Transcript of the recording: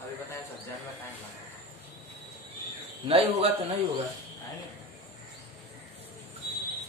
अभी बताएं सर, जाने में टाइम लगा। नहीं होगा तो नहीं होगा। आएंगे।